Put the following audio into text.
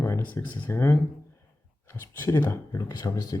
마이너스 x승은 47이다. 이렇게 잡을 수.